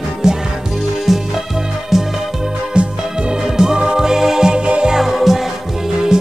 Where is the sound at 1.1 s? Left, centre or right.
Centre.